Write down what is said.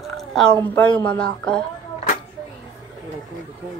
I'm burning my mouth, guys.